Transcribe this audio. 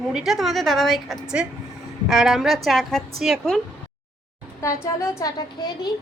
মুড়িটা তোমাদের দাদাভাই খাচ্ছে, আর আমরা চা খাচ্ছি এখন। তা চলো চাটা খেয়ে নিই।